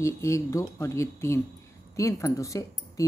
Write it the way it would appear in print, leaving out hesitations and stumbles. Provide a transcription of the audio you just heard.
ये 1 2 और ये 3, 3 फंदों से 3।